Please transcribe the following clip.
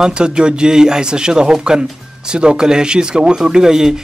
Maanta joojiyey haysashada hubkan. Sidoo kale heshiiska wuxuu dhigayay.